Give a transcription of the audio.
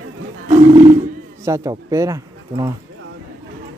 Xa chậu bé nè tụi nó.